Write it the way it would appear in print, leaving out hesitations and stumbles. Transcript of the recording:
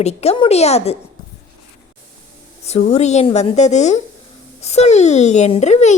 பிடிக்க முடியாது. சூரியன் வந்தது, சொல் என்று.